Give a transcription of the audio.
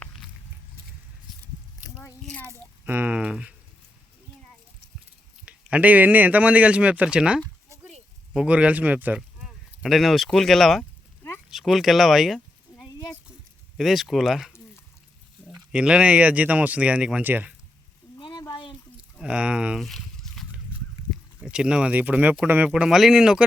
ఇగో ఈ నాదే. ఆ. ఈ నాదే. అంటే ఇవన్నీ ఎంతమంది కలిసి మేపుతారు చిన్న? ముగ్గురి. ముగ్గురు కలిసి మేపుతారు. అంటే నువ్వు స్కూల్కి వెళ్ళావా? స్కూల్కి వెళ్ళావా ఇక? నాది ఇదే స్కూల్. ఇదే స్కూలా? ఇంట్లోనే ఇక జీతం వస్తుంది కదా నీకు మంచిగా. ఇందేనే బాగా వెళ్తుంది. ఆ. చిన్నగా ఉంది. ఇప్పుడు మేపుకుంటా మేపుకుంటా మళ్ళీ నిన్ను ఒకరు.